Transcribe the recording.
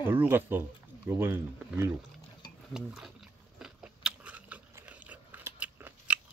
별로 갔어. 요번엔 위로.